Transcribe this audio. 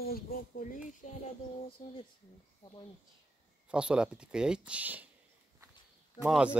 Două brocoli și alea două sunt verzi, mai mici. Fasolea pitică e aici. Mazăre.